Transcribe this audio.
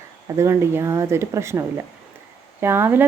അതുകൊണ്ട് യാതൊരു പ്രശ്നവുമില്ല. രാവിലെ.